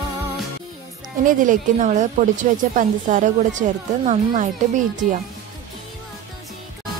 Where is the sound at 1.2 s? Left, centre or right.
Right.